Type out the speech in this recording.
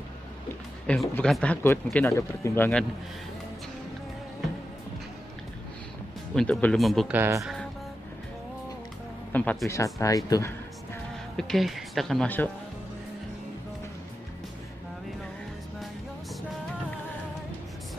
Bukan takut, mungkin ada pertimbangan untuk belum membuka tempat wisata itu. Oke, kita akan masuk.